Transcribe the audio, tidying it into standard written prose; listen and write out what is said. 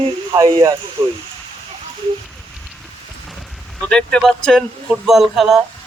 খাইয়া সই। তো দেখতে পাচ্ছেন ফুটবল খেলা।